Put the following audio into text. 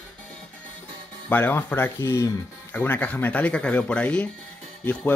Vale, vamos por aquí. Alguna caja metálica que veo por ahí. Y juego.